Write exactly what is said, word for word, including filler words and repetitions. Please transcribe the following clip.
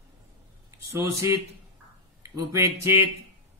शोषित, उपेक्षित।